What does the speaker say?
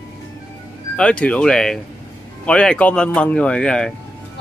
啊！啲團好靚，我呢係乾掹掹啫嘛，真係。